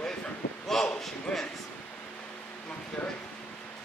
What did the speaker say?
Away from me. Whoa, she wins. Come on, Carrie.